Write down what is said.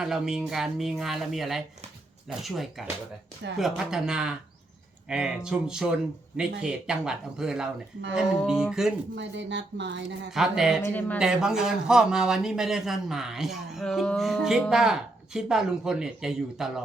เรามีการมีงานเรามีอะไร เราช่วยกัน เพื่อพัฒนาชุมชนในเขตจังหวัดอำเภอเราเนี่ยให้มันดีขึ้น ไม่ได้นัดหมายนะคะ ครับ แต่ ไม่ได้มา แต่บังเอิญพ่อมาวันนี้ไม่ได้นัดหมาย เออ คิดว่าลุงพลเนี่ยจะอยู่ตลอด